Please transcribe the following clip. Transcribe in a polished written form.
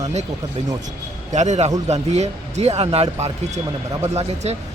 અનેક વખત બન્યો છે. ત્યારે રાહુલ ગાંધીએ જે આ નાડ પારખી છે, મને બરાબર લાગે છે.